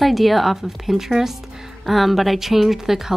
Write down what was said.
Idea off of Pinterest, but I changed the color.